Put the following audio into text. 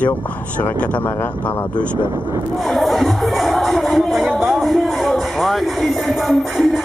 Sur un catamaran pendant 2 semaines. Ouais.